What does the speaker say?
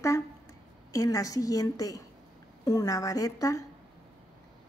En la siguiente una vareta.